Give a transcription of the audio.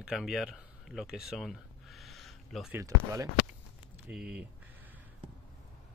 Cambiar lo que son los filtros, ¿vale? Y